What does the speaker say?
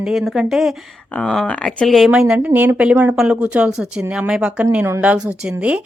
ఎందుకంటే యాక్చువల్గా ఏమైందంటే నేను పెళ్లి మండపంలో కూర్చోవాల్సి వచ్చింది, అమ్మాయి పక్కన నేను ఉండాల్సి వచ్చింది.